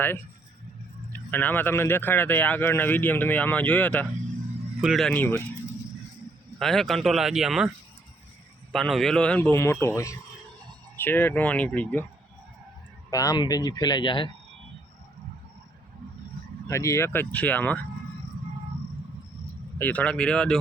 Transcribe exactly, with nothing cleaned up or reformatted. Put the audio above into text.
થાય. અને આમાં તમને દેખાડ્યા હતા એ આગળના વિડીયો તમે આમાં જોયા હતા, ફૂલડા નહીં હોય. હા હે કંટોલા હજી આમાં પાનો વેલો છે ને બહુ મોટો હોય છે, ટોવા નીકળી ગયો, આમ ભેજી ફેલાઈ જાય. હજી એક જ છે આમાં, હજી થોડાક દી રહેવા દે.